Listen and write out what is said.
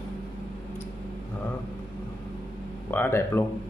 Đó. Quá đẹp luôn.